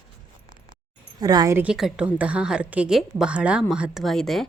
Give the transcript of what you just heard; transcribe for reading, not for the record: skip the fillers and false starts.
ರಾಯರಿಗೆ ಕಟ್ಟುವಂತಹ ಹರಕೆಗೆ ಬಹಳ ಮಹತ್ವ ಇದೆ.